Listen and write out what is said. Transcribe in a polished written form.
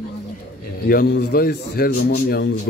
Yanınızdayız. Her zaman yanınızda.